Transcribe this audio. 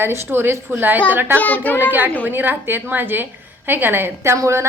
आणि स्टोरेज फुल आहे, त्याला टाकून ठेवलं की आठवणी राहतेत माझे, है का नाही? त्यामुळं ना.